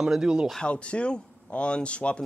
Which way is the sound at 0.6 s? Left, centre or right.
Left.